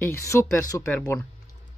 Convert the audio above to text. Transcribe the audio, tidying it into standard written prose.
E super, super bun.